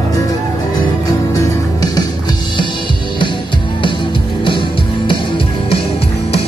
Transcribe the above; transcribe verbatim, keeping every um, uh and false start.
(no speech)